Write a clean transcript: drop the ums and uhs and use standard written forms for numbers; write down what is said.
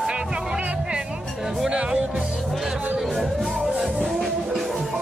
Så 100 penge. 100 rupees.